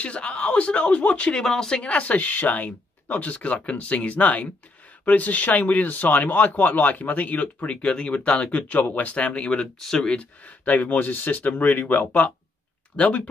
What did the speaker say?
I was watching him and I was thinking, that's a shame. Not just because I couldn't sing his name, but it's a shame we didn't sign him. I quite like him. I think he looked pretty good. I think he would have done a good job at West Ham. I think he would have suited David Moyes' system really well. But they'll be